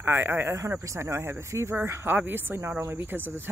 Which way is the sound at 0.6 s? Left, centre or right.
Right.